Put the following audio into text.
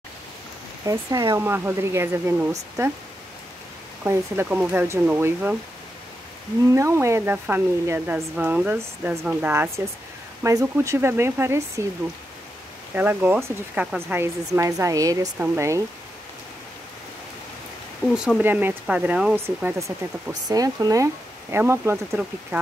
Essa é uma Rodriguezia venusta, conhecida como véu de noiva. Não é da família das vandas, das vandáceas, mas o cultivo é bem parecido. Ela gosta de ficar com as raízes mais aéreas também. Um sombreamento padrão, 50 a 70%, né? É uma planta tropical.